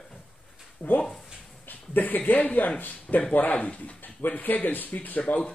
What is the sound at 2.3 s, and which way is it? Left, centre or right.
Speech, left.